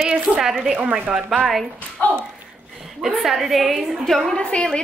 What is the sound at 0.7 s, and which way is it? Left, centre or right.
Speech, right.